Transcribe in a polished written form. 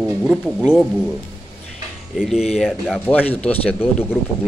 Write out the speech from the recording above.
Grupo Globo, ele é a voz do torcedor do Grupo Globo.